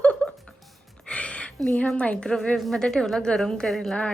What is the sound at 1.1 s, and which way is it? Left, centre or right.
A woman's voice, centre.